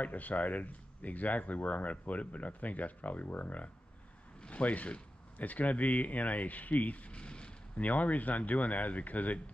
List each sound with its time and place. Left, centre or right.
0.0 s speech: left
7.7 s speech: left